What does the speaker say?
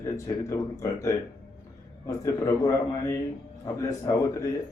चरित्रावरून कळतंय. मग ते प्रभुरामाने आपल्या सावत्र.